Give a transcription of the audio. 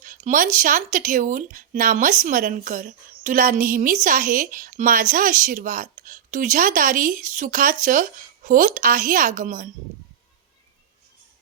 मन शांत ठेवून नामस्मरण कर. तुला नेहमीच आहे माझा आशीर्वाद. तुझ्या दारी सुखाचं होत आहे आगमन.